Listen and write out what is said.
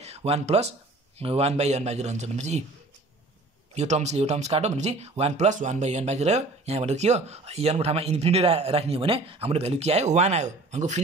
One plus one by n बाँकी रहन्छ। भनेपछि यो टर्म्सले यो टर्म्स काट्यो भनेपछि one plus one by n बाँकी रह्यो। यहाँ भनेको के हो? एनको ठाउँमा इन्फिनिटी राख्ने हो भने हाम्रो भ्यालु के आयो? वान आयो। भनेको।